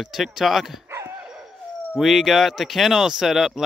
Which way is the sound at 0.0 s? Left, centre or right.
Centre.